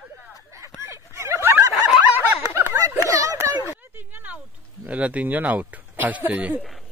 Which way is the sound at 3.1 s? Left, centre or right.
Right.